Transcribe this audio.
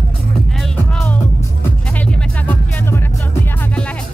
El robo es el que me está cogiendo por estos días acá en las.